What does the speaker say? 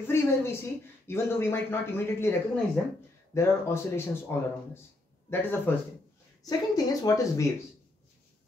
Everywhere we see, even though we might not immediately recognize them, there are oscillations all around us. That is the first thing. Second thing is, what is waves?